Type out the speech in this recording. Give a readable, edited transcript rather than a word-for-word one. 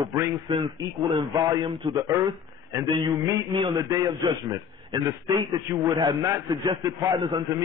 Bring sins equal in volume to the earth, and then you meet me on the day of judgment in the state that you would have not suggested partners unto me.